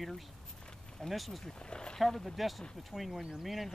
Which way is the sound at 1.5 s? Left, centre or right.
Left.